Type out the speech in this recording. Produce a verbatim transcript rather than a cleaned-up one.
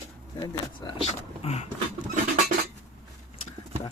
Де Саша?